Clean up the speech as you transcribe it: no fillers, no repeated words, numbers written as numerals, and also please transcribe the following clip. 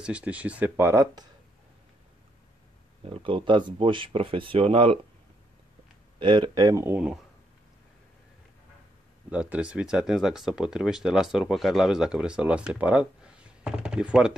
Găsește și separat. Îl căutați Bosch Profesional RM1. Dar trebuie să fiți atenți dacă se potrivește laserul pe care îl aveți, dacă vreți să-l luați separat. E foarte